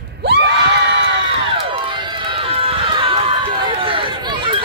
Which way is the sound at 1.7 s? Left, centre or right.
Centre.